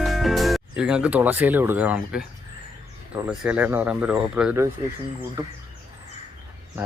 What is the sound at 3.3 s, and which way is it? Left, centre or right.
Speech, centre.